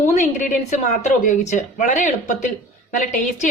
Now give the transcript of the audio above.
3 ingredients മാത്രം ഉപയോഗിച്ച് വളരെ എളുപ്പത്തിൽ നല്ല ടേസ്റ്റി.